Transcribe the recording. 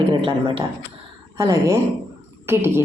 పలికినట్లు అనమాట. అలాగే కిటికీ.